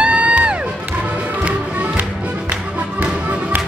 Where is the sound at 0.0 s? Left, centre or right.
Right.